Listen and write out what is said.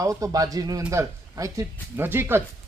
આવો તો બાજીની અંદર અહીંથી નજીક જ.